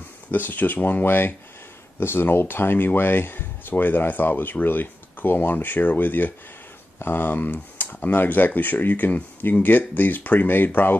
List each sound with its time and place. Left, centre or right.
0.3 s speech: left